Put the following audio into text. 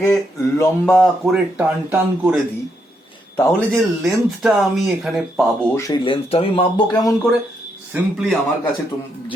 লম্বা করে টান টান করে দিই, তাহলে যে লেন্থটা আমি এখানে পাবো, সেই লেন্থটা আমি মাপবো কেমন করে? সিম্পলি আমার কাছে।